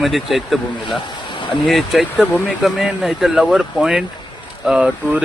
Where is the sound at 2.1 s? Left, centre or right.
Centre.